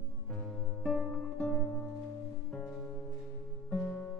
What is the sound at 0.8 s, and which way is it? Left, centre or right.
Music, centre.